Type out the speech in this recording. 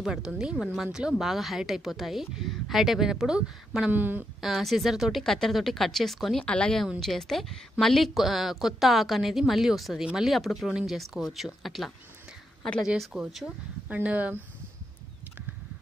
పడుతుంది. 1 మంత్లో బాగా హైట్ అయిపోతాయి. హైట్ అయిపోయినప్పుడు మనం సిజర్ తోటి కత్తెరతోటి కట్ చేసుకొని అలాగే ఉంచేస్తే మళ్ళీ కొత్త ఆకు అనేది మళ్ళీ వస్తుంది. మళ్ళీ అప్పుడు ప్రూనింగ్ చేసుకోవచ్చు. అట్లా చేసుకోవచ్చు. అండ్.